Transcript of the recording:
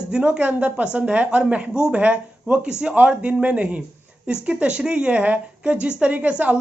दिनों के अंदर पसंद है और महबूब है, वो किसी और दिन में नहीं। इसकी तशरीह यह है कि जिस तरीके से।